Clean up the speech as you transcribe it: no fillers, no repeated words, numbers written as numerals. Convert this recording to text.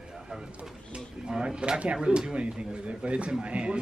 All right, but I can't really do anything with it, but it's in my hand.